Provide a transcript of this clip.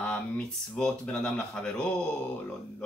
מצוות בין אדם לחברו, לא.